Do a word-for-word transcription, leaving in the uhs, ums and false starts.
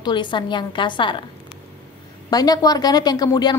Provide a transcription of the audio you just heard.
Tulisan yang kasar. Banyak warganet yang kemudian